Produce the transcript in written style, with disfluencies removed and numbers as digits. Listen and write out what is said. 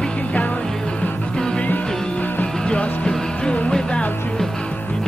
We can count on you, Scooby-Doo. We just couldn't do without you. We